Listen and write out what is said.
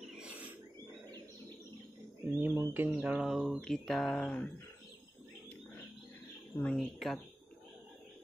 Ini mungkin kalau kita mengikat.